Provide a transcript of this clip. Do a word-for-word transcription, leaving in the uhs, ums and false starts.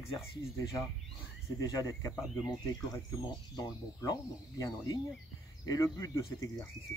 Exercice déjà, c'est déjà d'être capable de monter correctement dans le bon plan, donc bien en ligne. Et le but de cet exercice